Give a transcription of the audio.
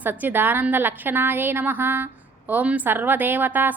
సచ్చిదానందలక్షణాయై నమః. ఓం సర్వదేవతా.